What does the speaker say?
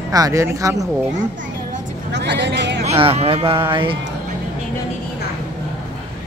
เดินครับผม น้องขอเดินเอง บ๊ายบาย เดินดีๆนะ